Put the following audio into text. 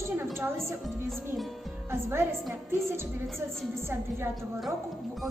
Навчалися у дві зміни, а з вересня 1979 року в